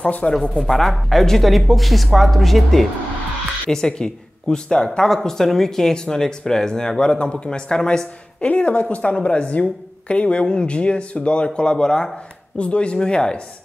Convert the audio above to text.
Qual celular eu vou comparar? Aí eu digito ali Poco X4 GT. Esse aqui tava custando 1.500 no AliExpress, né? Agora tá um pouquinho mais caro, mas ele ainda vai custar no Brasil, creio eu, um dia, se o dólar colaborar, uns R$ 2.000.